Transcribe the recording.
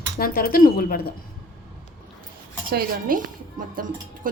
దాని తర్వాత నువ్వులు పడదాం. సో ఇదండి మొత్తం.